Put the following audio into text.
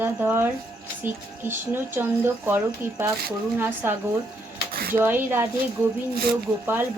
গদাধর শ্রীকৃষ্ণচন্দ্র কর কৃপা করুণা সাগর। জয় রাধে গোবিন্দ গোপাল।